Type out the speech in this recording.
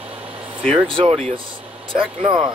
Fear Exodius, Technon.